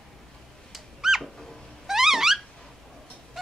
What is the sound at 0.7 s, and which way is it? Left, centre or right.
Owl, centre.